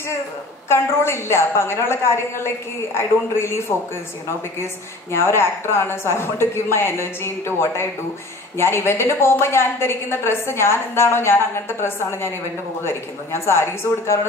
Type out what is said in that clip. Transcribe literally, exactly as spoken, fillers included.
Control ഇല്ല. അപ്പൊ അങ്ങനെയുള്ള കാര്യങ്ങളിലേക്ക് I don't really focus you know because ഞാൻ ഒരു ആക്ടറാണ്. So I want to give my energy into what I do. ഞാൻ ഇവന്റിന് പോകുമ്പോൾ ഞാൻ ധരിക്കുന്ന ഡ്രസ്സ്, ഞാൻ എന്താണോ ഞാൻ അങ്ങനത്തെ ഡ്രസ്സാണ് ഞാൻ ഇവന്റിന് പോകുമ്പോൾ ധരിക്കുന്നത്. ഞാൻ സാരീസ് കൊടുക്കാറുണ്ട്.